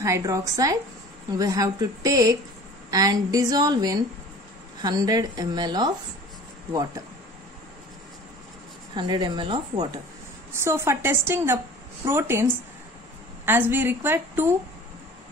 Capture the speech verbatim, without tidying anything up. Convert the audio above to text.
Hydroxide we have to take and dissolve in one hundred milliliters of water. one hundred milliliters of water. So for testing the proteins, as we require two